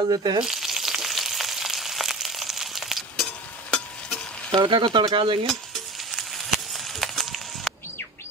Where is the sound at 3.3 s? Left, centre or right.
Left.